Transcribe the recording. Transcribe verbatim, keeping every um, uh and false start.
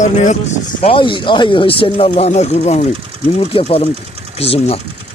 Ne yok? Ay ay ay, senin Allah'ına kurban olayım. Yumruk yapalım kızımla.